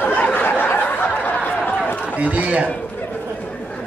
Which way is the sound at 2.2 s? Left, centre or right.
Right.